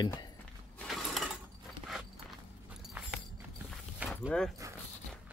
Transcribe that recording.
มา